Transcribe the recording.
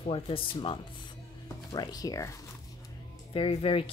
For this month right here. Very, very